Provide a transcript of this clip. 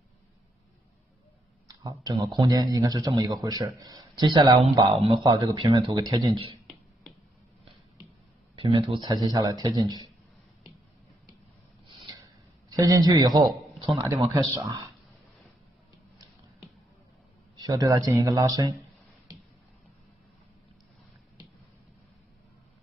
好，整个空间应该是这么一个回事。接下来我们把我们画的这个平面图给贴进去，平面图裁切下来贴进去。贴进去以后，从哪地方开始啊？需要对它进行一个拉伸。